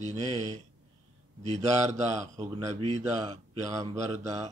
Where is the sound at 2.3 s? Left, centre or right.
Centre.